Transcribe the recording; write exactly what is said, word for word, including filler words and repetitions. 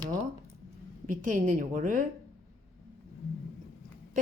그래서 밑에 있는 요거를.